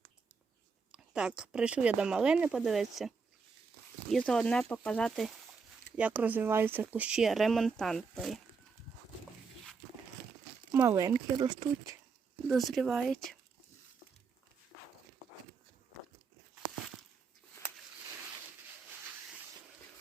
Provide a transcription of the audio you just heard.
Так, прийшов я до малини подивитися і заодне показати, як розвиваються кущі ремонтантної. Малинки ростуть, дозрівають.